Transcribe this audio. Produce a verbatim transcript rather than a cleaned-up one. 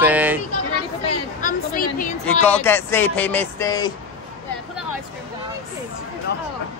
You ready for bed? I'm sleepy and tired. You gotta get sleepy, Misty. Yeah, put that ice cream down. Oh.